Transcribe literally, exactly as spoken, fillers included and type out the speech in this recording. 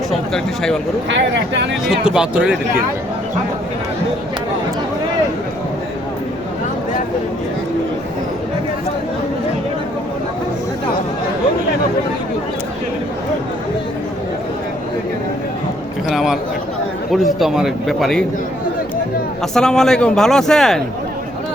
চমৎকার একটি সাইওয়াল গরু, সত্তর বাহাত্তর হলে এটা দিয়ে দেবে। এখানে আমার এক পরিচিত আমার এক ব্যাপারী। আসসালামু আলাইকুম, ভালো আছেন?